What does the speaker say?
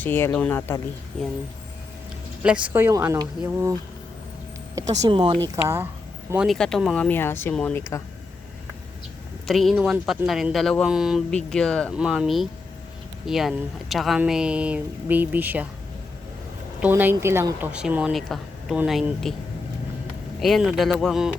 Si Yellow Natalie. Yan. Flex ko yung ano, yung ito si Monica. Monica to, mga mi ha, si Monica. 3 in 1 pot na rin. Dalawang big mommy. Yan. At saka may baby siya. 290 lang to si Monica. 290. Ayan o, dalawang.